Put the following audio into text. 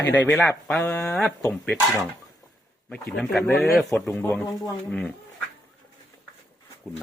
ให้ได้เวลาป๊าดต้มเป็ดพี่น้อง มากินน้ำกันเด้อฟดดวงดวง ดวง คุณ